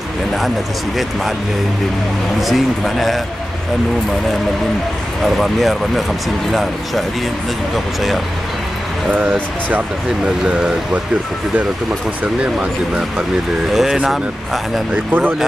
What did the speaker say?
لأن عندنا تسهيلات مع ال leasing، معناها انه معناها ما بين 400 450 دينار شهريا تنجم تاخذ سيارة. سي عبد الرحيم، ال voiture populaire أنتم concernés مع parmi les اي نعم، إحنا يقولوا.